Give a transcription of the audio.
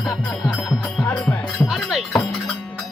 அருமை. அருமை.